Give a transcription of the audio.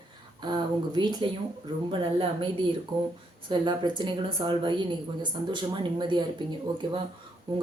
உங்கள் வீட்லேயும் ரொம்ப நல்ல அமைதி இருக்கும். ஸோ எல்லா பிரச்சனைகளும் சால்வ் ஆகி நீங்கள் கொஞ்சம் சந்தோஷமாக நிம்மதியாக இருப்பீங்க. ஓகேவா? உங்கள்